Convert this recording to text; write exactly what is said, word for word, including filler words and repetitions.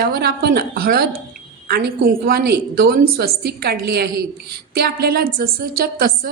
त्यावर आपण हळद आणि कुंकवाने दोन स्वस्तिक काढले आहेत. ते आपल्याला जसंच्या तसं.